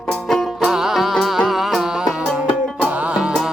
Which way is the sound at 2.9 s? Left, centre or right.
Right.